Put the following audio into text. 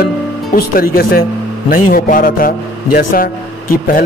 उस तरीके से नहीं हो पा रहा था जैसा कि पहले।